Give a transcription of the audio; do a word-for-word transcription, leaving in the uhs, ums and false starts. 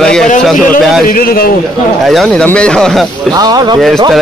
Extra सौ प्याज। आ जाओ नहीं, लंबे जाओ। ये इस तरह।